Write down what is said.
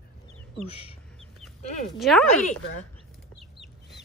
Oosh. Jump. Bite it, bruh.